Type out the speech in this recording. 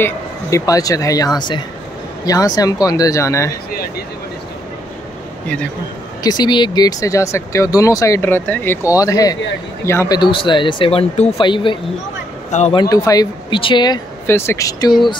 Departure है यहाँ से, यहाँ से हमको अंदर जाना है। ये देखो, किसी भी एक गेट से जा सकते हो, दोनों साइड रहता है, एक और है यहाँ पे, दूसरा है। जैसे 125 पीछे है, फिर 6 to